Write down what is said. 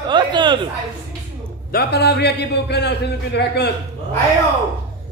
Ô, Sandro, dá uma palavrinha aqui pro canal Sinuquinha do Recanto. Aí, ó.